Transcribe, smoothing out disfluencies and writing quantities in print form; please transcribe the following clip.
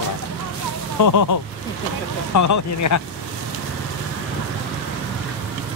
Không, nhìn kìa.